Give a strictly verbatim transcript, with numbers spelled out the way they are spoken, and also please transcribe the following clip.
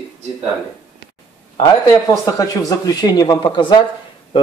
Детали. А это я просто хочу в заключение вам показать.